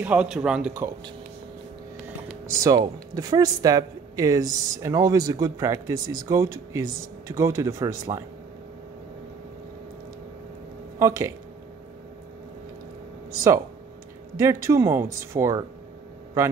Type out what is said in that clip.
How to run the code. So the first step is, and always a good practice, is to go to the first line. Okay, so there are two modes for running.